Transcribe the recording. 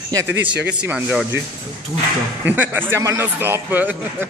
Niente, Tizio, che si mangia oggi? Tutto. Stiamo al no stop.